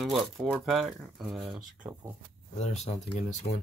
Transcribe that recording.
What, 4 pack? There's a couple. There's something in this one.